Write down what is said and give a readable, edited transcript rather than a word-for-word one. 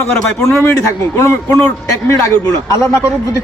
করে ভাই, 15 মিনিট থাকবো, কোনো 1 মিনিট আগে উঠবো না। আল্লাহ না করুক যদি।